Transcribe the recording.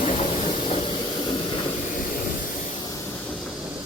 (no speech)